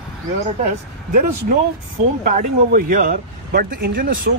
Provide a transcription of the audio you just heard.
Here it is. There is no foam padding over here, but the engine is so